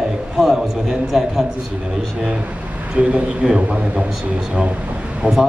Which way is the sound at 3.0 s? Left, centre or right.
Right.